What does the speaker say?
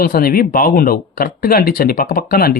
అనేవి బాగుండవు. కరెక్ట్గా అంటించండి, పక్క పక్కన.